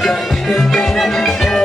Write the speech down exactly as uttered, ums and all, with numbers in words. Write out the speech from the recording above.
(no speech)